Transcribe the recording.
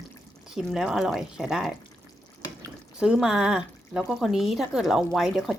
ชิมแล้วอร่อยใช้ได้ ซื้อมาแล้วก็คนนี้ถ้าเกิดเราเอาไว้เดี๋ยวเขา